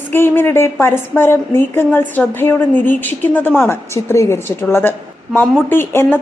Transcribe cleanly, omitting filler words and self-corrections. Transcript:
ഗെയിമിനിടെ പരസ്പരം നീക്കങ്ങൾ ശ്രദ്ധയോടെ നിരീക്ഷിക്കുന്നതുമാണ് ചിത്രീകരിച്ചിട്ടുള്ളത്. മമ്മൂട്ടി എന്ന